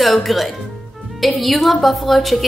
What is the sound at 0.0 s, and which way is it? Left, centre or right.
A woman's voice, centre.